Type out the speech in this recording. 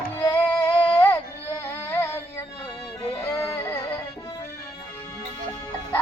ஏன் ஏன் என் உயிரே?